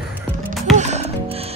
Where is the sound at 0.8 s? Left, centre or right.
Right.